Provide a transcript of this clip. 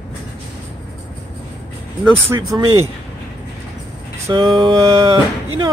No sleep for me. So, you know,